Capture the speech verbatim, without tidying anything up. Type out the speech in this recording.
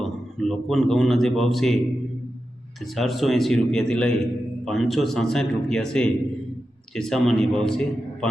લોકવન ઘઉંના જે ભાવ છે તે ચારસો એંસી રૂપિયાથી લઈ પાંચસો છાસઠ રૂપિયા છે, જે સામાન્ય ભાવ છે.